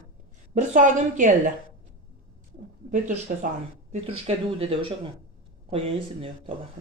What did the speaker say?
Bir sogim keldi. Petrushka sog'im. Petrushka duvdida o'sha kun. Qolgan esimda yo'q, tavba.